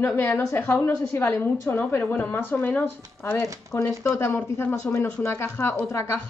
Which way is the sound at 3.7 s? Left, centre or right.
Left.